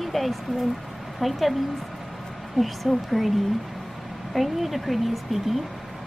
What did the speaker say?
You guys doing? Hi, Tubbies. You're so pretty. Aren't you the prettiest piggy?